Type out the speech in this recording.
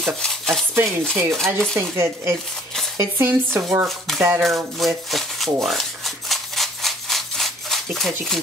A spoon too. I just think that it seems to work better with the fork because you can